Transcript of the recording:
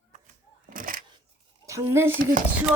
장례식을 치러.